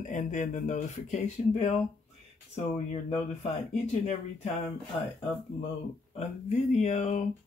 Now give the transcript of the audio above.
And then the notification bell, so you're notified each and every time I upload a video.